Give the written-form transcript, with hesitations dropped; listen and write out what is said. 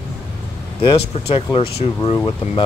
This particular Subaru with the metal